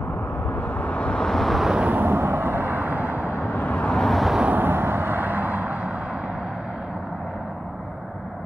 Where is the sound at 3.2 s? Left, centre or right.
Left.